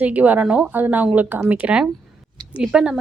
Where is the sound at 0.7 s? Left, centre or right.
Right.